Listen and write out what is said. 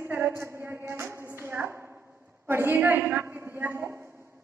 तरह का दिया गया है जिसे आप पढ़िएगा, यहाँ पे दिया है।